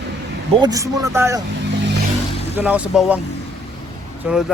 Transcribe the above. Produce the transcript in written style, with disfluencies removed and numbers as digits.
Buko juice muna tayo. Dito na ako sa Bawang. Sunod.